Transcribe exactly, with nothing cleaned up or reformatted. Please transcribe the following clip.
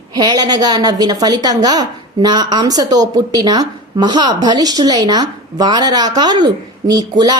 హేళనగా నవ్విన ఫలితంగా నా అంశతో పుట్టిన మహాబలిష్ఠులైన వానరాకారులు నీ కుల.